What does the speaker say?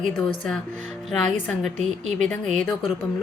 దోశ, రాగి సంగటి ఈ విధంగా ఏదో ఒక రూపంలో.